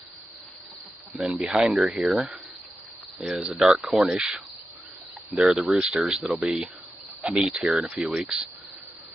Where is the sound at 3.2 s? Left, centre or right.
Centre.